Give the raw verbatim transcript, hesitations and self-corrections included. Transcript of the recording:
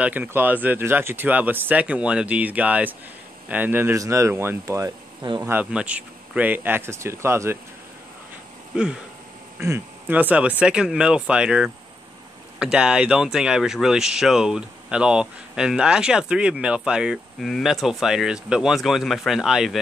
In the closet. There's actually two. I have a second one of these guys, and then there's another one, but I don't have much great access to the closet. I also have a second Metal Fighter that I don't think I really showed at all. And I actually have three Metal Fighter, Metal Fighters, but one's going to my friend Ivan.